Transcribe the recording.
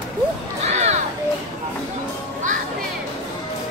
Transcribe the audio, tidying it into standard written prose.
What happened?